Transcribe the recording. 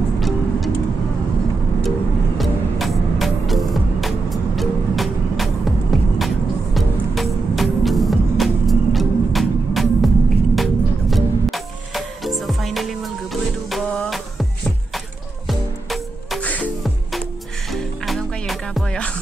So finally ngolu gípídubo. Agom ka yirkapoyo.